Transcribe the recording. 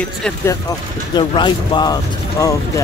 It's at the right part of the